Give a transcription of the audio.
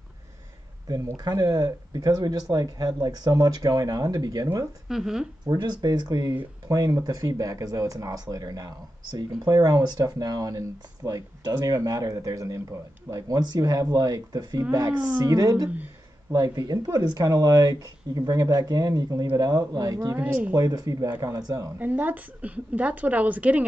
Then we'll kind of, because we just like had like so much going on to begin with, we're just basically playing with the feedback as though it's an oscillator now. So you can play around with stuff now, and it's like doesn't even matter that there's an input. Like once you have like the feedback seated, like the input is kind of like you can bring it back in, you can leave it out, like you can just play the feedback on its own. And that's what I was getting.